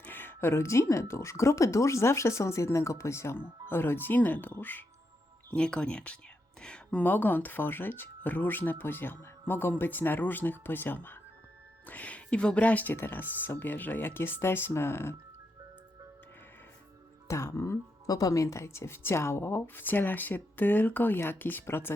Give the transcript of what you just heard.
Rodziny dusz, grupy dusz zawsze są z jednego poziomu. Rodziny dusz niekoniecznie. Mogą tworzyć różne poziomy, mogą być na różnych poziomach. I wyobraźcie teraz sobie, że jak jesteśmy tam, bo pamiętajcie, w ciało wciela się tylko jakiś procent.